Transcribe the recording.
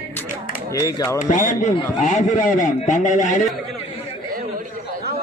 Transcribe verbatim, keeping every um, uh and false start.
ஏய்க்கு அவ்வளோ. Seven Kings ஆசீர்வாதம் தங்களது அணி.